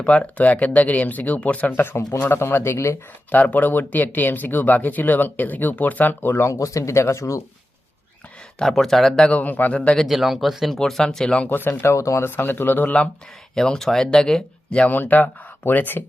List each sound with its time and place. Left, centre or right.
0.0 s speech: left
3.3 s speech: left
6.5 s speech: left
8.5 s speech: centre
9.4 s speech: left
10.1 s speech: centre
11.4 s speech: left
11.8 s speech: left
12.3 s speech: left
13.6 s speech: centre
14.8 s speech: left